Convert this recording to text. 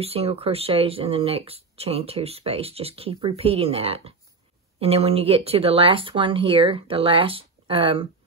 Single crochets in the next chain 2 space. Just keep repeating that. And then when you get to the last one here, the last